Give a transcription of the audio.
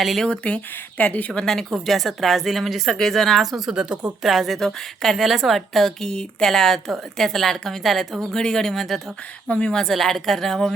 आलेले होते. त्या दिवशी पण त्याने खूप जास्त त्रास दिला. म्हणजे सगळेजण असूनसुद्धा तो खूप त्रास देतो, कारण त्याला असं वाटतं की त्याला तो त्याचा लाड कमी झाला. तो घडी घडी म्हणत होतो, मम्मी माझं लाड कर ना, मम्मी.